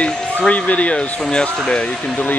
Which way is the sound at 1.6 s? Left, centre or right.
Left.